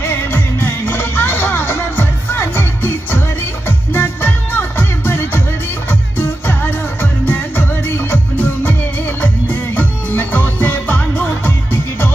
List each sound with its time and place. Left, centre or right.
0.0 s music: left